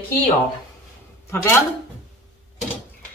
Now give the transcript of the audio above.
Aqui, ó, tá vendo?